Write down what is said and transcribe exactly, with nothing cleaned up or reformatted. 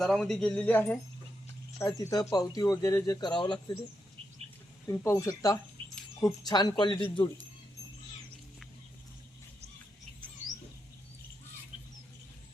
बाजारामध्ये गेलेली आहे. काय तिथं पावती वगैरे जे करावं लागते ते तुम्ही पाहू शकता. खूप छान क्वालिटी जोडी.